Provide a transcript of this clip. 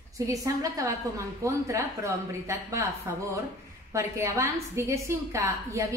O sigui, sembla que va com en contra, però en veritat va a favor, perquè abans, diguéssim que hi havia